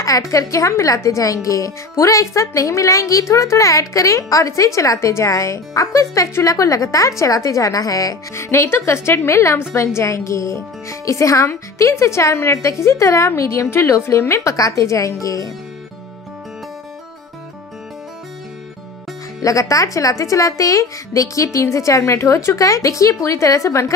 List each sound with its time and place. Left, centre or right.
0.0 s speech: left
8.5 s a woman's voice: left
19.4 s speech: left